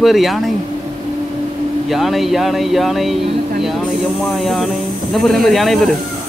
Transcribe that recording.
பாரு யானை யானை யானை யானை யானை அம்மா யானை. என்ன பாரு, என்ன பாரு, யானை பாரு.